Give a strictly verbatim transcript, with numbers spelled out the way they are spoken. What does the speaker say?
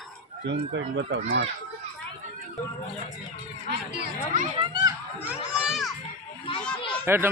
Zoom કરીને બતાવ મસ્ત. એ.